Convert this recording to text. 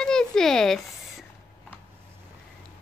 What is this?